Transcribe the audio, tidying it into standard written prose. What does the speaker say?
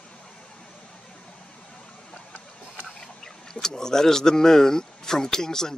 Well, that is the moon from Kingsland